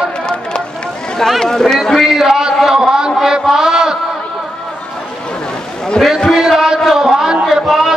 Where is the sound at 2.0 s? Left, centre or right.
Centre.